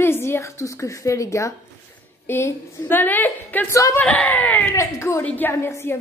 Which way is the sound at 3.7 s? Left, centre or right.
Left.